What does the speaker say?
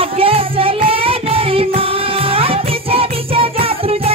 आगे चले मेरी माँ, पीछे पीछे जातरू।